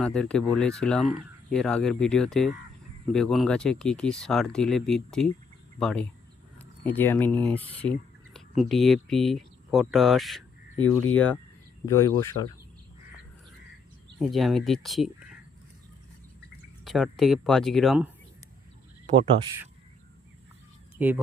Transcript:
আপনাদেরকে বলেছিলাম এর আগের ভিডিওতে বেগুন গাছে কি কি সার দিলে বৃদ্ধি বাড়ে। এই যে আমি নিয়ে এসেছি DAP, potash, urea, জৈব সার। এই যে আমি দিচ্ছি 4 থেকে 5 গ্রাম পটাশ। এই।